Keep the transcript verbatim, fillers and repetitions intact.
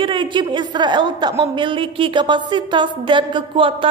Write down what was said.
Rejim Israel tak memiliki kapasitas dan kekuatan.